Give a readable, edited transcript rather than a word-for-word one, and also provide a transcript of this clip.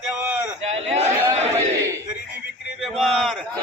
खरेदी विक्री व्यवहार.